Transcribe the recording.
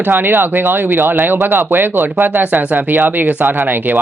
ထားနေတာခွင်ကောင်းယူပြီးတော့လိုင်ယွန်ဘက်ကပွဲကိုတစ်ဖက်သက်ဆန်ဆန်ဖိအားပေးကစားထားနိုင်ခဲ့ပါ။